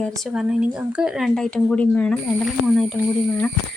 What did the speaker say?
വിചാരിച്ചു. കാരണം ഇനി നമുക്ക് 2 ഐറ്റം കൂടി വേണം, രണ്ടല്ല 3 ഐറ്റം കൂടി വേണം.